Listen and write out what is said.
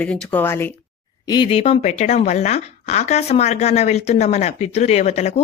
వెలిగించుకోవాలి. ఈ దీపం పెట్టడం వలన ఆకాశ మార్గాన వెళ్తున్న మన పితృదేవతలకు